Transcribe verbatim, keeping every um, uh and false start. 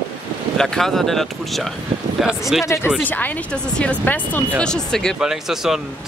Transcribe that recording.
La Casa della Trucha. Ja, ist das Internet richtig gut. Ist sich einig, dass es hier das Beste und Ja. Frischeste gibt. Weil ist das so ein